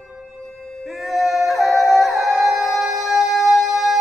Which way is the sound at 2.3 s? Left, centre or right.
Right.